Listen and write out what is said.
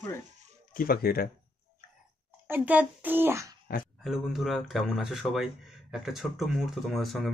কি পাখি এটা? এটা টিয়া। হ্যালো বন্ধুরা, কেমন আছো সবাই? একটা ছোট্ট মুহূর্ত তোমাদের সঙ্গে।